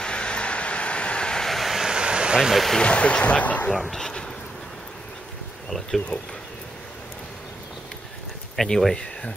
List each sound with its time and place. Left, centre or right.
0.0 s vehicle: left
1.4 s vehicle: centre
1.9 s vehicle: right
2.5 s speech: centre
2.8 s speech: left
3.7 s speech: centre
4.0 s speech: left
5.7 s speech: centre
8.6 s speech: centre